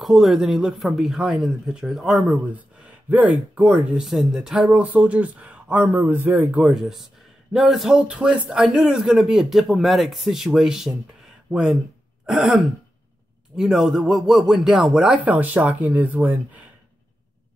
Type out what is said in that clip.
cooler than he looked from behind in the picture. His armor was very gorgeous, and the Tyrol soldiers' armor was very gorgeous. Now, this whole twist, I knew there was going to be a diplomatic situation when, you know, what went down. What I found shocking is when